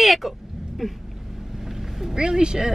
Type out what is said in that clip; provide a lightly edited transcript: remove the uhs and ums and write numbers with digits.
Vehicle. Really should.